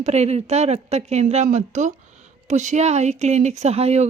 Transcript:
ಪ್ರೇರಿತ ರಕ್ತ ಕೇಂದ್ರ ಮತ್ತು ಪುಷ್ಯ I clinic ಸಹಯೋಗ.